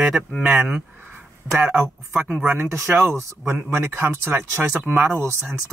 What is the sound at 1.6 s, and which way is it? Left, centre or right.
Speech, right.